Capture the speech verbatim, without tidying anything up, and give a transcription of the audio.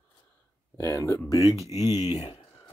And Big E.